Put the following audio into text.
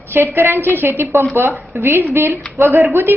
शेतकऱ्यांचे शेतीपंप, वीज बिल व घरगुती.